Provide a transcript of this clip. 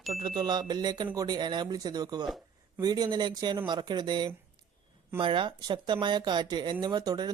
തൊട്ടടുത്തുള്ള ബെല്ലൈക്കൺ കൂടി എനാബിൾ ചെയ്ത് വെക്കുക. വീഡിയോ ഒന്ന് ലൈക്ക് ചെയ്യാനും മറക്കരുതേ. മഴ, ശക്തമായ കാറ്റ് എന്നിവ തുടരുന്ന.